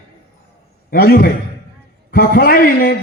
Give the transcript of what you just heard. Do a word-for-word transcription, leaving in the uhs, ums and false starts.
Rajubhai, ખખડાવીને.